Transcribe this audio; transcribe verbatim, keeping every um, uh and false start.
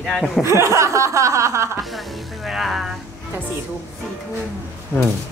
น่าดู ตอนนี้เป็นเวลา แต่สี่ทุ่ม สี่ทุ่ม อืม